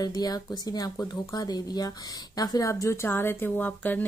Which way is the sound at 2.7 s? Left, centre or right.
Left.